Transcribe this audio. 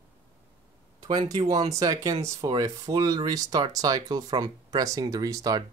21 seconds for a full restart cycle from pressing the restart